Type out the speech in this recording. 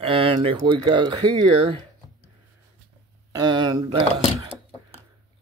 And if we go here and